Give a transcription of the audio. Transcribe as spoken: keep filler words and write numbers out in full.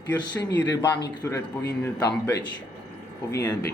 Pierwszymi rybami, które powinny tam być, powinien być.